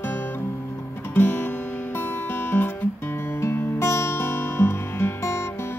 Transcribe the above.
(no speech)